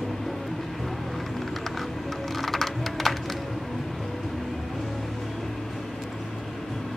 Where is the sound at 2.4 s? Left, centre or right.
Centre.